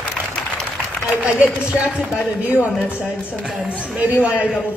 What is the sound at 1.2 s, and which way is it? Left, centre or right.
Speech, right.